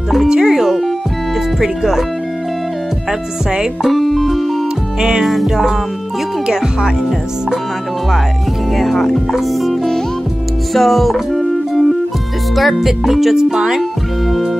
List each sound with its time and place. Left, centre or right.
0.3 s music: centre
1.6 s speech: centre
3.8 s music: centre
6.4 s speech: centre
8.7 s music: centre
12.5 s speech: centre